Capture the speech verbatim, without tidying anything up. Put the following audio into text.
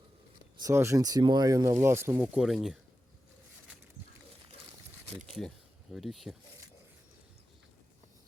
Саженці маю на власному корені. Такі горіхи.